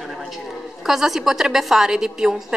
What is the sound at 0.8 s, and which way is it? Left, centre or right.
A woman's voice, centre.